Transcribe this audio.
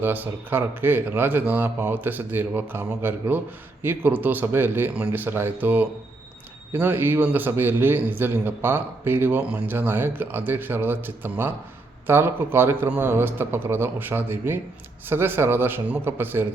ಸರ್ಕಾರಕ್ಕೆ ರಾಜಧನ ಪಾವತಿಸದೇ ಇರುವ ಕಾಮಗಾರಿಗಳು ಈ ಕುರಿತು ಸಭೆಯಲ್ಲಿ ಮಂಡಿಸಲಾಯಿತು. ಇನ್ನು ಈ ಒಂದು ಸಭೆಯಲ್ಲಿ ನಿಜಲಿಂಗಪ್ಪ, ಪಿಡಿಒ ಮಂಜಾನಾಯಕ್, ಅಧ್ಯಕ್ಷರಾದ ಚಿತ್ತಮ್ಮ, ತಾಲೂಕು ಕಾರ್ಯಕ್ರಮ ವ್ಯವಸ್ಥಾಪಕರಾದ ಉಷಾದೇವಿ, ಸದಸ್ಯರಾದ ಷಣ್ಮುಖಪ್ಪ ಸೇರಿದಂತೆ.